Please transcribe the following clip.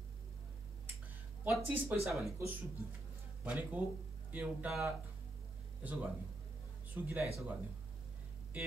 25 पैसा भनेको सुकी भनेको एउटा यसो गर्ने, सुकीलाई यसो गरिदिउँ।